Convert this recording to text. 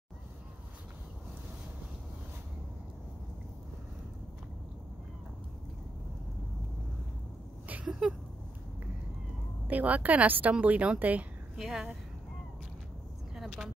They walk kind of stumbly, don't they? Yeah. It's kind of bumpy.